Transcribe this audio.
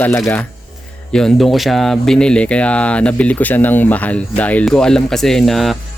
Talaga. Yun, doon ko siya binili kaya nabili ko siya ng mahal dahil ko alam kasi na.